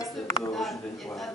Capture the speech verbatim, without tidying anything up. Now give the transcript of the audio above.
Это очень для них важно.